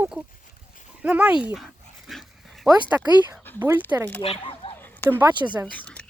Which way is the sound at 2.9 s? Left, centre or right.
Right.